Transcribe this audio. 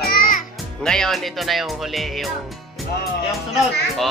Ngayon, ito na yung huli, yung Yung sunod.